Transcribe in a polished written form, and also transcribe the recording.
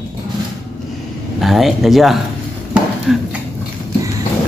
Đấy, thấy chưa?